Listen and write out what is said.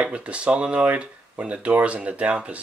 With the solenoid when the door is in the down position.